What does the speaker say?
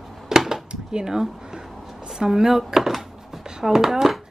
You know, some milk powder.